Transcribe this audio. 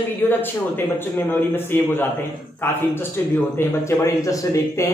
Videos अच्छे होते हैं, बच्चों की मेमोरी में सेव हो जाते हैं, काफ़ी इंटरेस्टेड भी होते हैं, बच्चे बड़े इंटरेस्ट से देखते हैं।